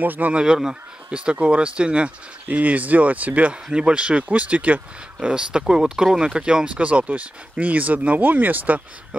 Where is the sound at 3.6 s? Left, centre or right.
Right.